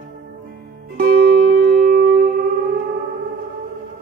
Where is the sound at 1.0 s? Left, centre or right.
Right.